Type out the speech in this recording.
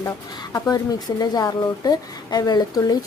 അപ്പോൾ ഒരു മിക്സിന്റെ ജാറിലോട്ട് വെളുത്തുള്ളി,